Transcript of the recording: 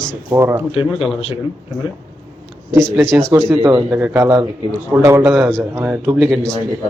করা। Camera colour আসে কেন camera? Display change করছি তো, এটাকে কালার উল্টা পাল্টা দেখা যায়, মানে ডুপ্লিকেট ডিসপ্লে।